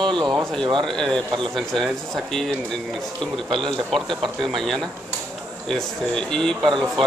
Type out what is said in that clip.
Lo vamos a llevar para los ensenadenses aquí en el Instituto Municipal del Deporte a partir de mañana. Y para los